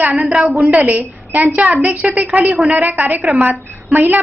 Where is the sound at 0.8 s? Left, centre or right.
Right.